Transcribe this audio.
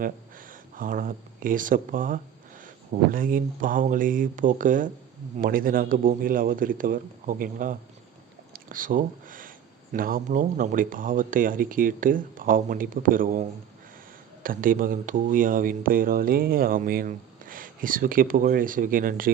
ஆனால் ஏசப்பா உலகின் பாவங்களை போக்க மனிதனாக பூமியில் அவதரித்தவர். ஓகேங்களா? ஸோ நாமளும் நம்முடைய பாவத்தை அறிக்கையிட்டு பாவ மன்னிப்பு பெறுவோம். தந்தை, மகன், தூய ஆவியின் பெயராலே ஆமேன். இயேசுவுக்கே புகழ், இயேசுவுக்கே நன்றி.